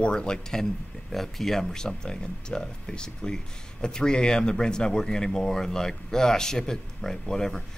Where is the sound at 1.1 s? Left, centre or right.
Centre.